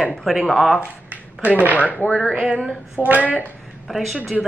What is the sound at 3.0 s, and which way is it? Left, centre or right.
Speech, right.